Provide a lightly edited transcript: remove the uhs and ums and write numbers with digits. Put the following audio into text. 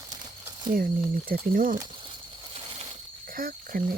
แนวนี้นี่จ้ะพี่น้อง คักขนาด